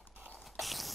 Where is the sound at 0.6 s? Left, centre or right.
Centre.